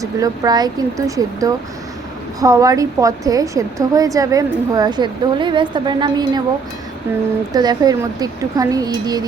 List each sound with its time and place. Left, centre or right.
0.0 s a woman's voice: centre
7.5 s a woman's voice: centre